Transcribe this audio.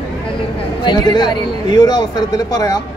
പിന്നെ ഇതിൽ ഈ ഒരു അവസരത്തിൽ പറയാം.